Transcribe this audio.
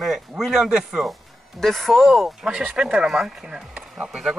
Willem Dafoe. Defoe! Ma si è spenta la macchina? No, questa qua.